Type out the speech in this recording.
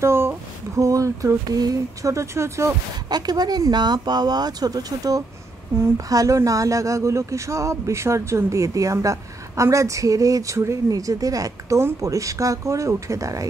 ভুল ত্রুটি, ছোট ছোট একেবারে না পাওয়া, ছোট ছোট ভালো না লাগাগুলোকে সব বিসর্জন দিয়ে দিই আমরা। আমরা ঝেড়ে ঝুড়ে নিজেদের একদম পরিষ্কার করে উঠে দাঁড়াই।